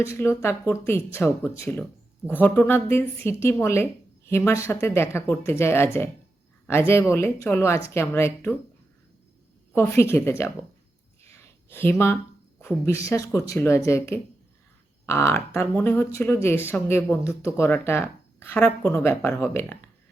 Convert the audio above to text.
ছিল, তার করতে ইচ্ছাও করছিল। ঘটনার দিন সিটি মলে হেমার সাথে দেখা করতে যায় অজয়। অজয় বলে, চলো আজকে আমরা একটু কফি খেতে যাব। হেমা খুব বিশ্বাস করছিল অজয়কে, আর তার মনে হচ্ছিল যে এর সঙ্গে বন্ধুত্ব করাটা খারাপ কোনো ব্যাপার হবে না।